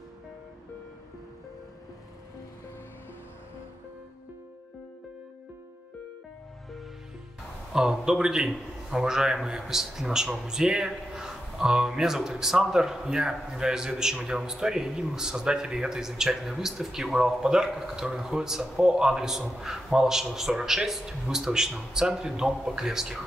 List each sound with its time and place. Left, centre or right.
7.7 s a man's voice: centre